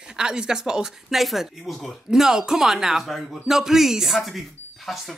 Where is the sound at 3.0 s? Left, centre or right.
Centre.